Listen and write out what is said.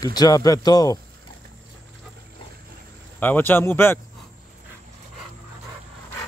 Good job, Beto. All right, watch out, move back.